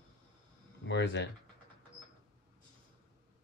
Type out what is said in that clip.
Where is it?